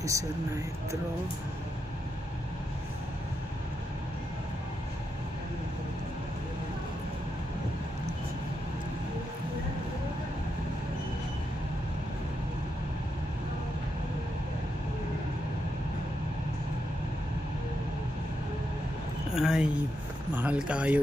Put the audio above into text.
Sir Nitro. Ay, mahal kayo.